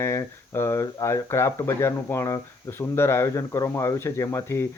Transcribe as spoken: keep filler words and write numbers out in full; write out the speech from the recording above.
આ ક્રાફ્ટ બજારનું પણ સુંદર આયોજન કરવામાં આવ્યું છે, જેમાંથી.